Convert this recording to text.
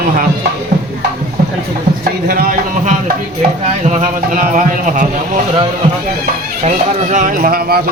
నమః శ్రీధరాయ నమః, ఋషికేశాయ నమః, పద్మనాభాయ నమః, దామోదరాయ నమః, సంకర్షణాయ నమః. వాసు.